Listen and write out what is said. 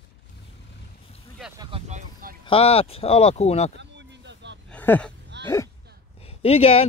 Ügyesek a csajok, nagyon. Hát, alakulnak. Nem úgy, mint az apja. Igen.